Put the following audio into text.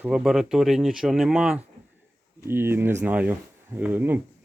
В лабораторії нічого нема. І не знаю. Ну,